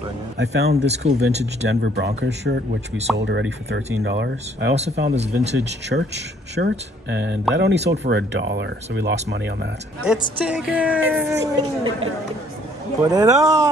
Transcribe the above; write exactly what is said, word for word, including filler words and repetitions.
I found this cool vintage Denver Broncos shirt, which we sold already for thirteen dollars. I also found this vintage church shirt, and that only sold for a dollar, so we lost money on that. It's Tigger! Put it on!